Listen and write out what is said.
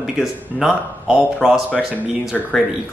Because not all prospects and meetings are created equally.